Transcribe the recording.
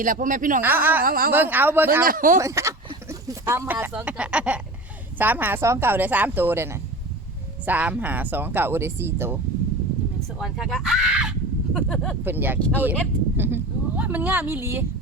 นี่ล่ะพ่อแม่พี่น้อง เอา เบิ่งเอา เบิ่งเอา 3529 3529 ได้สามตัวเด้อน่ะ 3529 โอ้ ได้สี่ตัว จะแม่นสะออนคักละ เพิ่นอยากเก็บ เอาเฮ็ด โอ้ย มันงามอีหลี